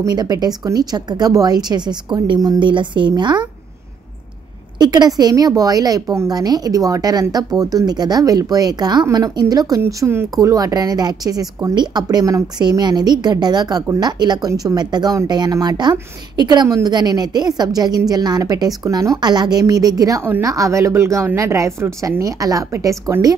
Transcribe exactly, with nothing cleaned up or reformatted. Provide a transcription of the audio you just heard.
మీద పెట్టేసుకొని చక్కగా బాయిల్ చేసేసుకోండి ముందు ఇలా సేమియా. ఇక్కడ సేమియా బాయిల్ అయిపోగానే ఇది వాటర్ అంతా పోతుంది కదా, వెళ్ళిపోయాక మనం ఇందులో కొంచెం కూల్ వాటర్ అనేది యాడ్ చేసేసుకోండి. అప్పుడే మనం సేమియా అనేది గడ్డగా కాకుండా ఇలా కొంచెం మెత్తగా ఉంటాయి అన్నమాట. ఇక్కడ ముందుగా నేనైతే సబ్జా గింజలు నానబెట్టేసుకున్నాను. అలాగే మీ దగ్గర ఉన్న అవైలబుల్గా ఉన్న డ్రై ఫ్రూట్స్ అన్నీ అలా పెట్టేసుకోండి.